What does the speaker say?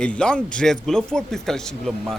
এই লং ড্রেসগুলো, 4 পিস কালেকশনগুলো।